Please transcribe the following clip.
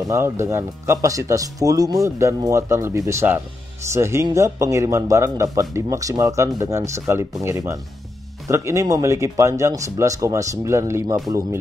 Dengan kapasitas volume dan muatan lebih besar, sehingga pengiriman barang dapat dimaksimalkan dengan sekali pengiriman. Truk ini memiliki panjang 11,950 mm.